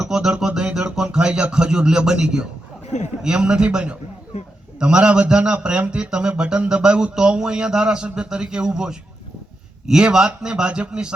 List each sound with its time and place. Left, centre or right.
0.0 s a man's voice: centre